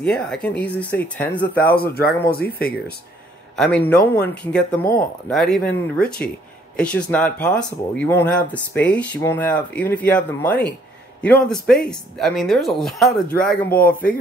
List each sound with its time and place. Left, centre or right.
0.0 s speech: centre
1.8 s speech: left
3.5 s speech: centre